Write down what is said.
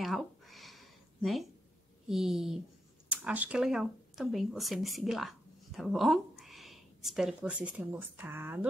Né? E acho que é legal também você me seguir lá, tá bom? Espero que vocês tenham gostado.